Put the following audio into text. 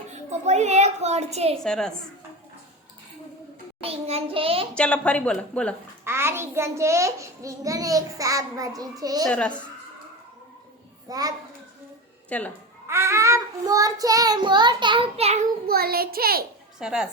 પપૈયું એક ફળ છે. સરસ. રીંગણ છે. ચલો, ફરી બોલો, બોલો. આ રીંગણ છે. રીંગણ એક શાકભાજી છે. સરસ. શાક. ચલો. આ મોર છે. મોર ટેહુ ટેહુ બોલે છે. સરસ.